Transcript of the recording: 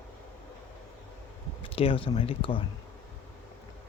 แก้วสมัยแต่ก่อน